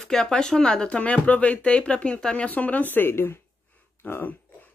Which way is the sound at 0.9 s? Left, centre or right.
Left.